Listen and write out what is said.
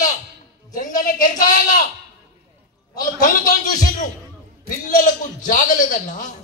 జంగల కెరకాయాలా వాళ్ళు కళ్ళతో చూసిండ్రు. పిల్లలకు జాగలేదన్నా.